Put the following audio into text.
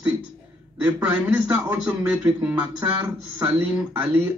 State. The Prime Minister also met with Matar Salim Ali.